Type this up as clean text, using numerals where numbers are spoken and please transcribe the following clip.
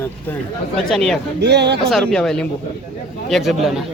50ની એક. 50 રૂપિયા ભાઈ લીંબુ એક જબલાના.